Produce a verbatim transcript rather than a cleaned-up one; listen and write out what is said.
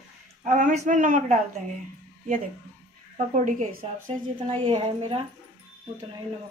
अब हम इसमें नमक डाल देंगे। ये देखो पकौड़ी के हिसाब से जितना ये है मेरा उतना ही नमक।